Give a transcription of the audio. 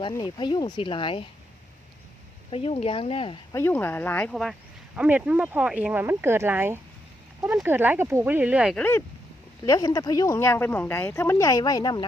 วนนี่พะยุงสิหลาย พะยุงยางนา พะยุงอะหลาย เพราะว่าเอาเม็ดมันมาเพาะเองว่ามันเกิดหลาย เพราะมันเกิดหลายก็ปลูกไปเรื่อยๆ ก็เลยเหลียวเห็นแต่พะยุงย่างไปหม่องใด ถ้ามันใหญ่ไวนำนะ